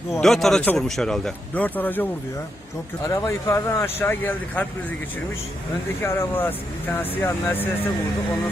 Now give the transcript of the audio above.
Dört araca vurmuş herhalde. Dört araca vurdu ya. Çok kötü. Araba yukarıdan aşağı geldi, kalp krizi geçirmiş. Öndeki araba bir tane siyah Mercedes'e vurdu. Ondan